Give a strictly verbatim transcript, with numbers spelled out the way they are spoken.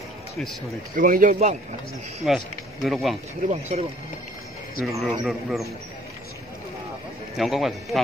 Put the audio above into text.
Eh, sorry. Eh, Bang Ijo, Bang. Mas, duduk, Bang. Sorry, Bang, sorry, Bang. Duduk, duduk, duduk, duduk. Jongkok, Mas.